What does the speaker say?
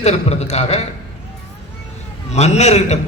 திருப்புறதுக்காக மன்னர்கிட்ட.